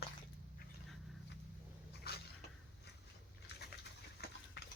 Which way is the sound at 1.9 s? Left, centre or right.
Left.